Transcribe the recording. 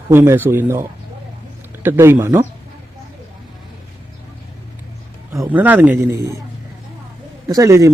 ဝင်မယ်ဆိုရင်တော့တသိန်းပါနော်။ဟုတ်မနက်သူငယ်ချင်းတွေ24ချိန်။